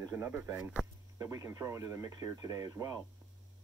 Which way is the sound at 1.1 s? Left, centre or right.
Right.